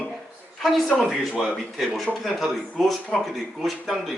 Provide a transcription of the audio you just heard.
편의성은 되게 좋아요. 밑에 뭐 쇼핑센터도 있고 슈퍼마켓도 있고 식당도.